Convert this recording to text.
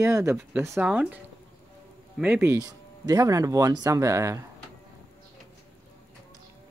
Hear the sound? Maybe they have another one somewhere else.